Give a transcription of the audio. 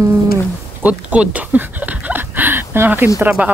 Kudkod ng aking trabaho.